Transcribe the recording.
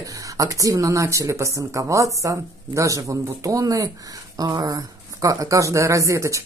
Активно начали пасынковаться, даже вон бутоны, каждая розеточка.